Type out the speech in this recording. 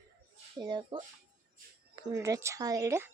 এই দেখো, ফুলটা ছাদ এটা।